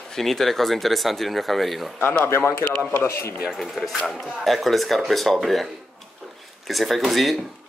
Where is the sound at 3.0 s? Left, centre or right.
Left.